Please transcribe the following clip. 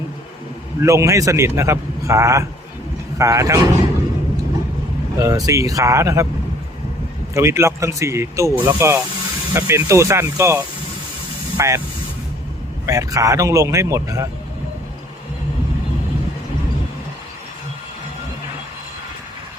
ลงให้สนิทนะครับ ขา ทั้ง สี่ขานะครับ สวิตช์ล็อกทั้งสี่ตู้ แล้วก็ถ้าเป็นตู้สั้นก็ แปดขาต้องลงให้หมดนะฮะ